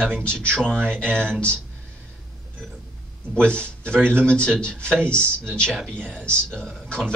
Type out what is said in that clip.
Having to try and, with the very limited face that Chappie has, convey.